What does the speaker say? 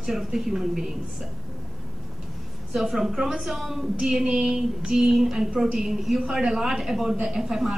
Of the human beings. So from chromosome, DNA, gene, and protein, you heard a lot about the